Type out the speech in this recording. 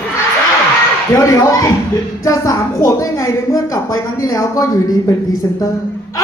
เดี๋ยวเดี๋ยวจะ3 ขวบได้ไงในเมื่อกลับไปครั้งที่แล้วก็อยู่ดีเป็นพรีเซนเตอร์